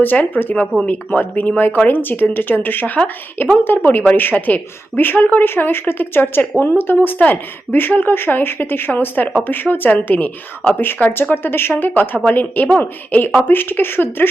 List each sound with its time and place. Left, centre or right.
0.0 s a woman's voice: left